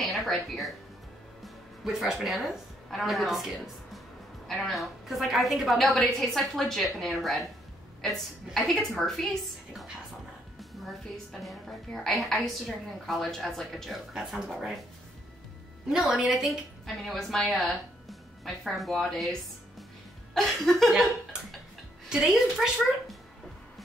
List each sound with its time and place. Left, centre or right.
0.0 s a woman's voice: centre
10.6 s a woman's voice: centre
15.9 s a woman's voice: centre
20.3 s a woman's voice: centre
22.1 s a woman's voice: centre